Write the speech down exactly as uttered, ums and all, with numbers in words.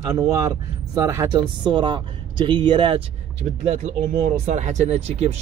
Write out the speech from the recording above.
أنوار. صراحة الصورة تغيرات، تبدلات الأمور، وصراحة هادشي.